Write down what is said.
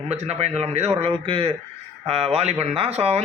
ரொம்ப சின்ன பையன் சொல்ல முடியாது, ஓரளவுக்கு வாலிபன் தான். ஸோ அவன்.